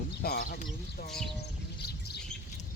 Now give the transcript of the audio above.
ลุ้นต่อครับลุ้นต่อ